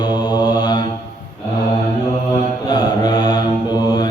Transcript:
Anuttaraṃ